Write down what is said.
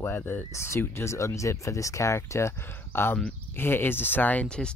Where the suit does unzip for this character. Here is the scientist.